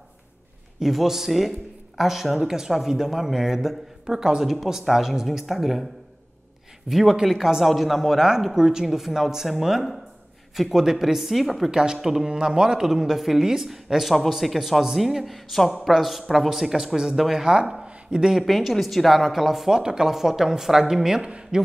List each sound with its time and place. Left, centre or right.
0.7 s speech: centre
6.9 s speech: centre
11.7 s speech: centre
12.8 s speech: centre
17.6 s a sound: centre
18.4 s speech: centre
19.7 s speech: centre